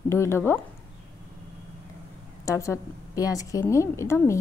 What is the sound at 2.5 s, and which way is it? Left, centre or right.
Speech, centre.